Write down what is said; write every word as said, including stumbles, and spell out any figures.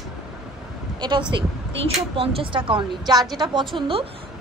এটাও সেম তিনশো পঞ্চাশ টাকা অনলি। যার যেটা পছন্দ।